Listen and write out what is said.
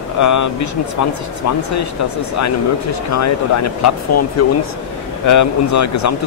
Vision 2020, das ist eine Möglichkeit oder eine Plattform für uns, unser gesamtes